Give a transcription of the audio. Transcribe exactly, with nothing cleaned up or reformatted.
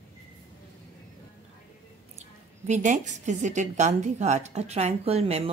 We next visited Gandhi Ghat, a tranquil memorial.